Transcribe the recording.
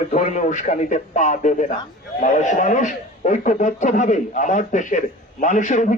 ধর্মীয় উস্কানিতে পা দেবে না। বাংলাদেশের মানুষ ঐক্যবদ্ধভাবেই আমার দেশের মানুষের।